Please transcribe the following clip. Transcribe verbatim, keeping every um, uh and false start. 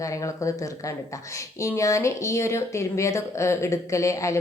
കാര്യങ്ങളൊക്കെ ഒന്ന് തീർക്കാൻ കേട്ടോ. ഈ ഞാൻ ഈ ഒരു തിരുമ്പിയത് എടുക്കൽ.